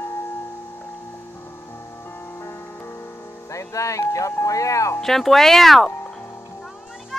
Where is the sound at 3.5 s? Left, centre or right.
Left.